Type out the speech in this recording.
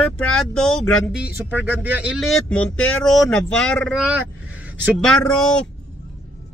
Prado, Grandi, Super Grandia Elite, Montero, Navara, Subaru.